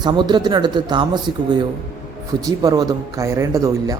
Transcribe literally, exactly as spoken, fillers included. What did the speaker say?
സമുദ്രത്തിനടുത്ത് താമസിക്കുകയോ Fuji പർവ്വതം കയറേണ്ടതോ ഇല്ല.